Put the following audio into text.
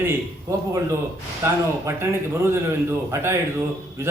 ಹೇಳಿ ಕೋಪಗೊಂಡು ತಾನು ಪಟ್ಟಣಕ್ಕೆ ಬರುವುದಿಲ್ಲವೆಂದು ಹಠ ಹಿಡಿದು.